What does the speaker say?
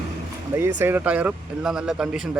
ഈ സൈഡ് ടയറും എല്ലാം നല്ല കണ്ടീഷൻ.